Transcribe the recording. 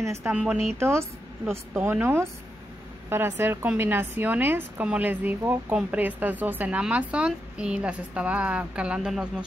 Están bonitos los tonos para hacer combinaciones. Como les digo, compré estas dos en Amazon y las estaba calando en los.